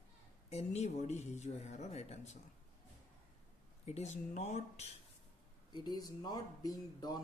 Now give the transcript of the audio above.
Anybody ହେଇଯିବ ଏହାର right answer. It is not being done.